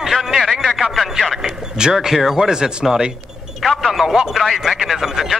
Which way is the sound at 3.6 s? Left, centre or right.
Centre.